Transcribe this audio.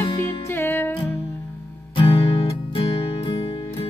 If you dare.